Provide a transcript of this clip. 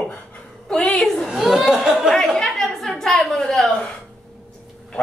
Please. All right, you have to have a certain time limit though.